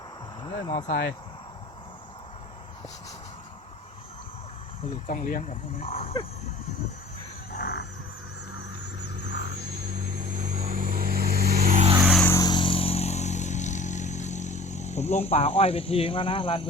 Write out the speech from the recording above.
เฮ้ยมอไซค์ สรุปต้องเลี้ยงก่อนใช่ไหม ผมลงป่าอ้อยไปทีนึงแล้วนะรัน